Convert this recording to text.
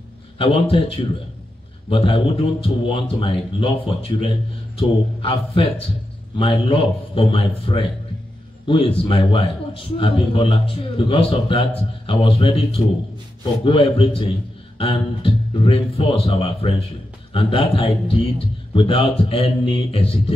I wanted children, but I wouldn't want my love for children to affect my love for my friend, who is my wife, Oh, true, Abimbola. True. Because of that, I was ready to forgo everything and reinforce our friendship. And that I did without any hesitation.